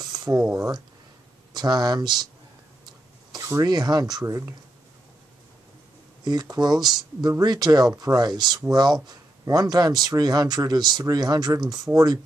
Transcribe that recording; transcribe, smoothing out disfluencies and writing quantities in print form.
4 times 300 equals the retail price. Well, 1 times 300 is 300, and 40